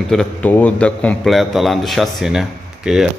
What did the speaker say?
Pintura toda completa lá do chassi, né? Porque